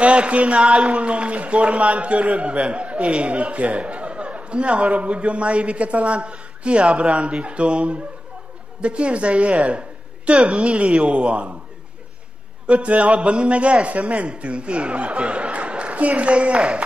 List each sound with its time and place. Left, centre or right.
0.0 s a man's voice: right
12.6 s a man's voice: right